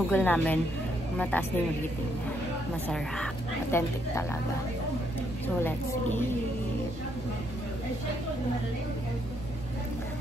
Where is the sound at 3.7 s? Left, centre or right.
Centre.